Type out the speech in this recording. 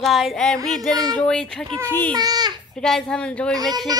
Guys, and we did enjoy Chuck E. Cheese. If you guys have enjoyed, make sure you